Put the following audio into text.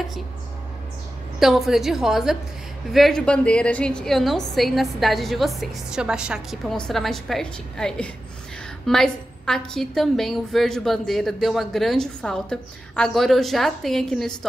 Aqui. Então, vou fazer de rosa, verde bandeira. Gente, eu não sei na cidade de vocês. Deixa eu baixar aqui pra mostrar mais de pertinho. Aí. Mas aqui também o verde bandeira deu uma grande falta. Agora eu já tenho aqui no estoque.